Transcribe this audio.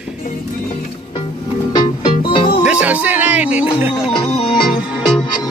This your shit, ain't it?